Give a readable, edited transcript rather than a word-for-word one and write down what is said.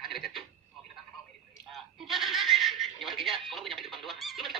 Hanya lecet. Gimana kayaknya sekolah gue nyampe gerbang doang. Lu nggak bisa.